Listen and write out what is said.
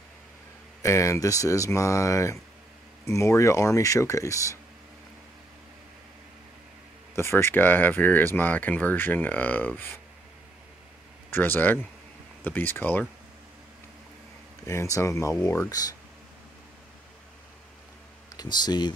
And this is my Moria Army showcase. The first guy I have here is my conversion of Drezag, the Beast Caller, and some of my wargs. You can see